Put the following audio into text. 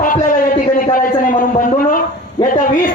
आपल्याला या ठिकाणी करायचं नाही. म्हणून बंधूंनो, येत्या 20.